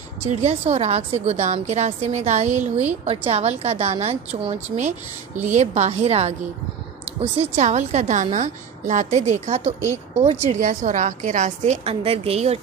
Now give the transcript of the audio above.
चिड़िया सुराख से गोदाम के रास्ते में दाखिल हुई और चावल का दाना चोंच में लिए बाहर आ गई। उसे चावल का दाना लाते देखा तो एक और चिड़िया सुराख के रास्ते अंदर गई और।